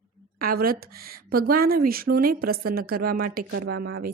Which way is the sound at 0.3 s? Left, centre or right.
Right.